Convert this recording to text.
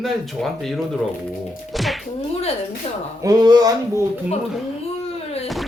맨날 저한테 이러더라고. 오빠 동물의 냄새가 나. 아니 뭐 오빠 동물. 동물의.